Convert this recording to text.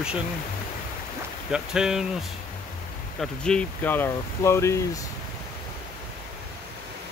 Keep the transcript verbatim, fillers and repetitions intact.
Ocean. Got tunes, got the Jeep, got our floaties.